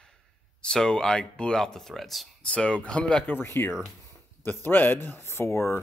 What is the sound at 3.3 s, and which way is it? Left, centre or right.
A man's voice, left.